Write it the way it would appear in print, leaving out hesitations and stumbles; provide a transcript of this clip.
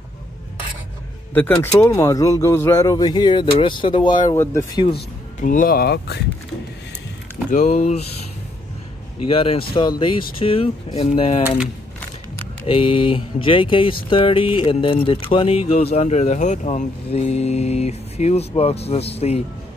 The control module goes right over here. The rest of the wire with the fuse block goes, you got to install these two, and then a JCase 30, and then the 20 goes under the hood on the fuse box. That's the